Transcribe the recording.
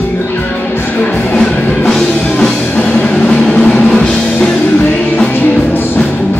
Give me a kiss.